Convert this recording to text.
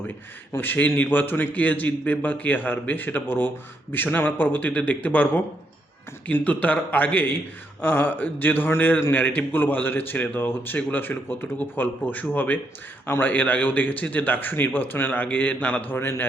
এবং সেই নির্বাচনে কে জিতবে বা কে হারবে সেটা বড় বিষয় না, আমরা পরবর্তীতে দেখতে পারবো। কিন্তু তার আগেই যে ধরনের ন্যারেটিভগুলো বাজারে ছেড়ে দেওয়া হচ্ছে, এগুলো আসলে কতটুকু ফলপ্রসূ হবে, আমরা এর আগেও দেখেছি যে ডাকসু নির্বাচনের আগে নানা ধরনের।